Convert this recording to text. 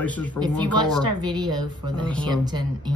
If you watched our video for the Hampton.